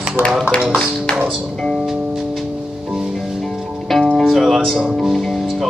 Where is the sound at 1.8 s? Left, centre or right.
Centre.